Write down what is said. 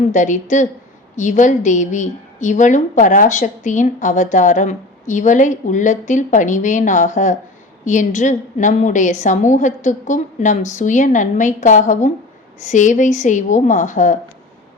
தரித்து, இவள் தேவி, இவளும் பராசக்தியின் அவதாரம், இவளை உள்ளத்தில் பணிவேனாக என்று நம்முடைய சமூகத்துக்கும் நம் சுய நன்மைக்காகவும் சேவை செய்வோமாக.